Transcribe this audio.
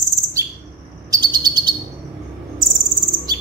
(no speech)